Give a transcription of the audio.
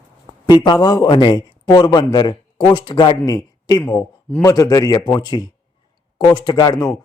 પીપાવાવ અને પોરબંદર કોસ્ટગાર્ડની ટીમો મધદરિયે પહોંચી. કોસ્ટગાર્ડનું.